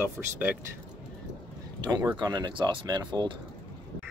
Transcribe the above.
Self-respect. Don't work on an exhaust manifold.